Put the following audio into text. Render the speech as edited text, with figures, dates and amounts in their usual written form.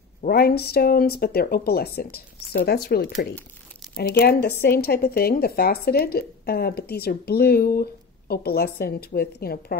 Rhinestones, but they're opalescent. So that's really pretty. And again, the same type of thing, the faceted, but these are blue opalescent with, you know,